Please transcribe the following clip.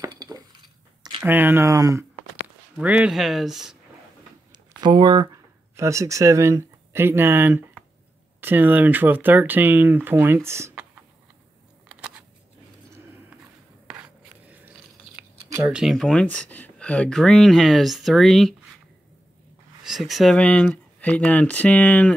And red has 4, 5, 6, 7, 8, 9, 10, 11, 12, 13 points. 13 points. Green has 3, 6, 7, 8, 9, 10,